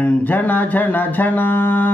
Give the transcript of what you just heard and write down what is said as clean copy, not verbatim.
ఝణ ఝణ ఝణ.